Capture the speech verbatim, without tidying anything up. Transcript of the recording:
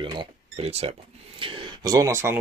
Прицепа. Зона санузла.